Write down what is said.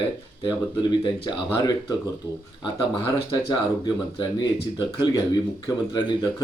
त्याबद्दल मी त्यांचे आभार व्यक्त करतो. आता महाराष्ट्राच्या आरोग्यमंत्र्यांनी याची दखल घ्यावी, मुख्यमंत्र्यांनी दखल.